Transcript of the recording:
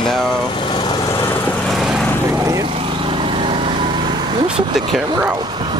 Now, let me flip the camera out.